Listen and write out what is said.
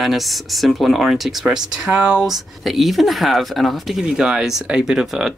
Simplon Orient Express towels. They even have, and I'll have to give you guys a bit of a